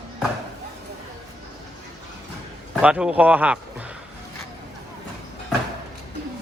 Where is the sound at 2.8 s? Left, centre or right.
Centre.